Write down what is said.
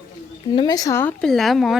இன்னுமே சாப்பிடல.